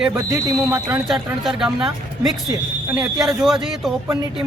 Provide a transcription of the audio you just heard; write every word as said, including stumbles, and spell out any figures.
એ બધી ટીમોમાં ત્રણ ચાર ત્રણ ચાર ગામના મિક્સ છે. અને અત્યારે જોવા જઈએ તો ઓપનની ટીમ.